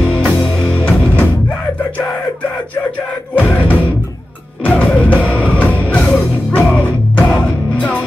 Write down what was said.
Life the game that you can't win. Never lose, never grow up. Down.